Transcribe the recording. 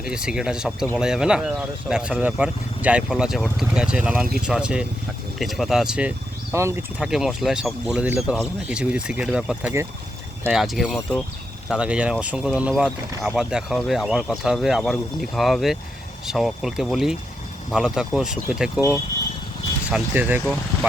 কিছু সিগারেট আছে, সব তো বলা যাবে না, ব্যবসার ব্যাপার। জায়ফল আছে, হর্তুকি আছে, নানান কিছু আছে, তেজপাতা আছে, নানান কিছু থাকে মশলায়, সব বলে দিলে তো হবে না, কিছু কিছু সিক্রেট ব্যাপার থাকে। তাই আজকের মতো দাদাকে জানাই অসংখ্য ধন্যবাদ। আবার দেখা হবে, আবার কথা হবে, আবার ঘুগনি খাওয়া হবে। সকলকে বলি ভালো থাকো, সুখে থেকো, শান্তিতে থেকো।